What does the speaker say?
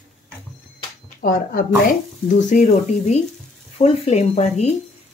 और अब मैं दूसरी रोटी भी फुल फ्लेम पर ही।